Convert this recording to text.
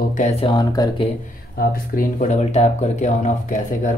कैसे ऑन करके आप स्क्रीन को डबल टैप करके ऑन ऑफ कैसे कर।